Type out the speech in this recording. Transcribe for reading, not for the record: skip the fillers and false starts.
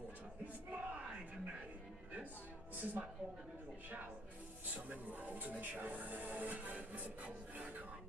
Is mine! This is my Kohler digital shower. Summon your ultimate shower. Visit Kohler.com.